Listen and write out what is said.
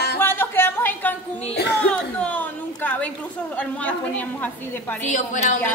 Cuando nos quedamos en Cancún, no, nunca. Incluso almohadas poníamos así de pared. Si yo fuera hombre,